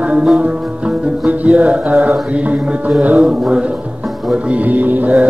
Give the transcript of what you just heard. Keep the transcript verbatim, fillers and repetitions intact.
وكنت يا أخي متهور وبه.